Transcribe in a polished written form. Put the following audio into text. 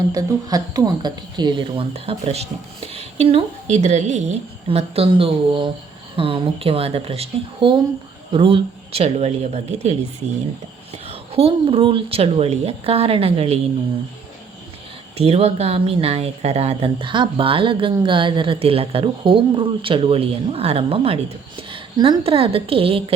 ಅಂಥದ್ದು 10 ಅಂಕಕ್ಕೆ ಕೇಳಿರುವಂತಹ ಪ್ರಶ್ನೆ. ಇನ್ನು ಇದರಲ್ಲಿ ಮತ್ತೊಂದು ಮುಖ್ಯವಾದ ಪ್ರಶ್ನೆ, ಹೋಮ್ ರೂಲ್ ಚಳುವಳಿಯ ಬಗ್ಗೆ ತಿಳಿಸಿ ಅಂತ. ಹೋಮ್ ರೂಲ್ ಚಳುವಳಿಯ ಕಾರಣಗಳೇನು? ತೀವ್ರಗಾಮಿ ನಾಯಕರಾದಂತಹ ಬಾಲಗಂಗಾಧರ ತಿಲಕರು ಹೋಮ್ ರೂಲ್ ಚಳುವಳಿಯನ್ನು ಆರಂಭ ಮಾಡಿದರು. ನಂತರ ಅದಕ್ಕೆ.